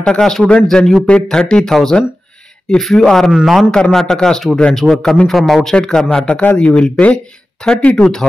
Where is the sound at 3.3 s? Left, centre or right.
Centre.